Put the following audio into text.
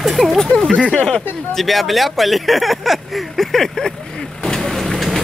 Тебя обляпали?